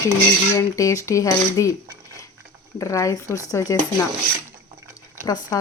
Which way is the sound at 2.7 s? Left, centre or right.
Centre.